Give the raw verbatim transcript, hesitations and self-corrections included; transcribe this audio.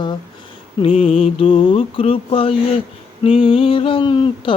నీదు కృపయే నిరంతరము.